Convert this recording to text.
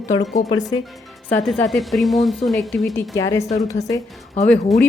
તડકો પડશે, સાથે સાથે pre monsoon activity ક્યારે શરૂ થશે? હવે હોળી.